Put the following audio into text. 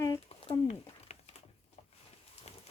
할 겁니다.